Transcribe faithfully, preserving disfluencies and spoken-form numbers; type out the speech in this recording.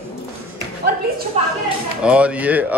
और प्लीज छुपा के रखना। और ये।